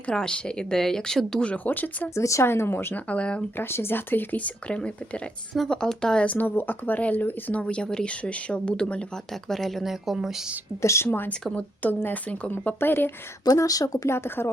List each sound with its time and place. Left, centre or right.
0.0 s speech: centre
1.5 s speech: left
2.1 s speech: left
2.5 s speech: left
3.1 s speech: centre
3.6 s speech: left; by 6.3 s centre
6.3 s speech: left; by 9.0 s centre
9.3 s speech: centre
10.8 s speech: left
11.5 s speech: left
12.8 s speech: left
13.4 s speech: left
14.1 s speech: left